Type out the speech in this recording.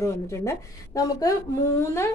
വന്നിട്ടുണ്ട്. നമുക്ക് 3.